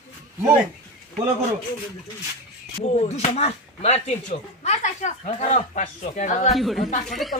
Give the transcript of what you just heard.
মো follow করো। 200 মার। মার 300। মার 400। 500। 500।